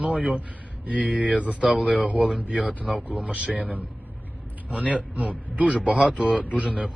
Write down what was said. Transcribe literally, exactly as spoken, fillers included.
Мною і заставили голим бігати навколо машини. Вони, ну, дуже багато, дуже.